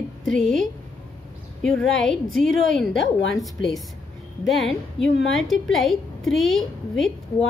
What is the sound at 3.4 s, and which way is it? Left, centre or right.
A woman's voice, centre.